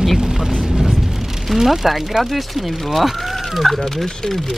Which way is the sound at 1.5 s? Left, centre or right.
Centre.